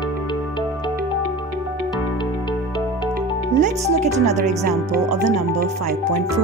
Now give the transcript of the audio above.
Let's look at another example of the number 5.4.